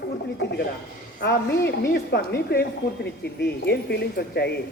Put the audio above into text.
స్ఫూర్తినిచ్చింది కదా. మీకు ఏం స్ఫూర్తినిచ్చింది, ఏం ఫీలింగ్స్ వచ్చాయి?